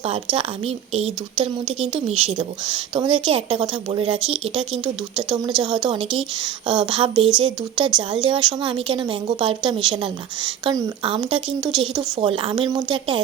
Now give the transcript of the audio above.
পাল্পটা আমি এই দুধটার মধ্যে কিন্তু মিশিয়ে দেবো। তোমাদেরকে একটা কথা বলে রাখি, এটা কিন্তু দুধটা তোমরা যা হয়তো অনেকেই ভাববে যে দুধটা জাল দেওয়ার সময় আমি কেন ম্যাঙ্গো পাল্পটা মেশালাম না, কারণ আমটা কিন্তু যেহেতু ফল, আমের মধ্যে একটা